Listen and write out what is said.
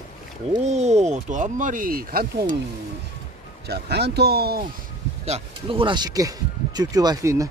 오, 또 한 마리 간통. 자, 간통. 자, 누구나 쉽게 줍줍할 수 있는.